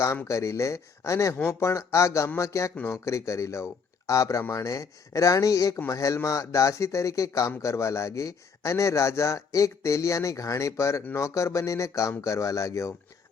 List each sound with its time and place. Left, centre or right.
0.3 s a man's voice: left